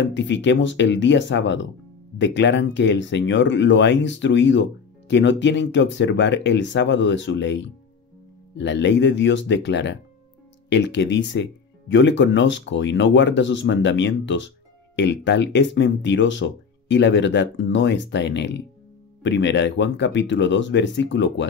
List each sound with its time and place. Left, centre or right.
0.1 s speech: left